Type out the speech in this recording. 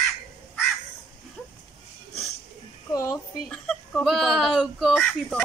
Coffee. Coffee.